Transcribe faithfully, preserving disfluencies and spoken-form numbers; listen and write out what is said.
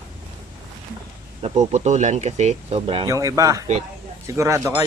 Napuputulan kasi sobrang Yung iba, higpit. Sigurado ka.